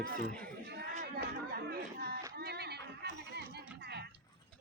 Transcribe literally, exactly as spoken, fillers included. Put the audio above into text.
F C.